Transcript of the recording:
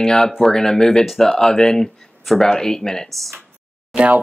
Up, we're going to move it to the oven for about 8 minutes. Now